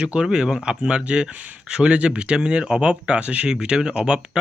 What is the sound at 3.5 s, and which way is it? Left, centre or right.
Speech, centre.